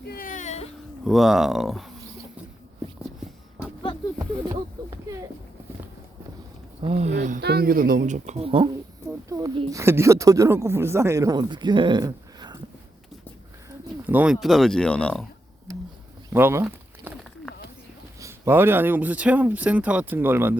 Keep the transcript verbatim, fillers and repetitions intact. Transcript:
와우. 아빠 도토리 어떡해? 아, 공기도 너무 좋고. 어? 도토리. 네가 터져놓고 불쌍해 이러면 어떡해. 너무 이쁘다, 그지, 연아? 뭐라고요? 마을이 아니고 무슨 체험센터 같은 걸 만든.